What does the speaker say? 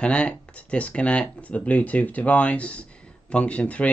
Connect, disconnect the Bluetooth device. Function 3.